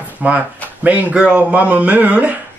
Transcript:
My main girl, Mama Moon.